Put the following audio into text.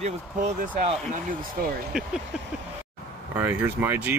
Did was pull this out and I knew the story. All right, here's my Jeep.